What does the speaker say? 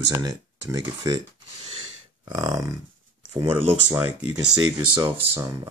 In it to make it fit. From what it looks like, you can save yourself some.